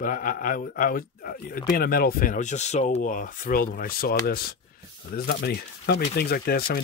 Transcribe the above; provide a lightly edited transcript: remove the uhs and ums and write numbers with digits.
But I was being a metal fan, I was just so thrilled when I saw this. There's not many things like this. I mean,